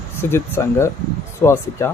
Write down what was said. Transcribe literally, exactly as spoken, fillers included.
Sujith Shankar, Swasika.